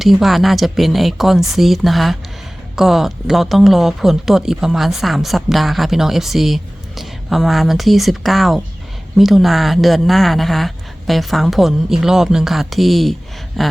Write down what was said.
ที่ว่าน่าจะเป็นไอ้ก้อนซีสนะคะ ก็เราต้องรอผลตรวจอีกประมาณ 3 สัปดาห์ค่ะพี่น้อง FC ประมาณวันที่ 19 มิถุนาเดือนหน้านะคะ ไปฟังผลอีกรอบหนึ่งค่ะที่